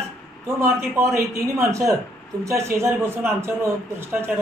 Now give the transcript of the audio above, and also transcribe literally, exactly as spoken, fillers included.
तो मारुती पवार ही तिन्ही माणसं तुमच्या शेजारी बसून आमच्यावर भ्रष्टाचार.